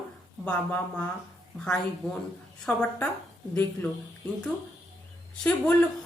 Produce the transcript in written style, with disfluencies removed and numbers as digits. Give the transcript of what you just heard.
বাবা মা ভাই বোন সবারটা দেখলো, কিন্তু সে বলল।